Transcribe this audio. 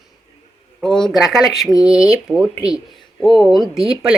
ஓம் கிரகலக்ஷ்மியே போற்றி. ஓம் தீப.